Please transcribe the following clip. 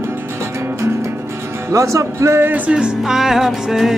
Lots of places I have seen.